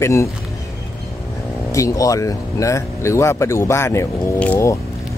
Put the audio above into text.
เป็น กิ่งอ่อนนะหรือว่าประดู่บ้านเนี่ยโอ้โห